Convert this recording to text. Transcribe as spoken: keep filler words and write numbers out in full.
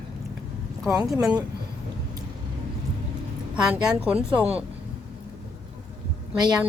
ของที่มัน ผ่านการขนส่ง มายาวน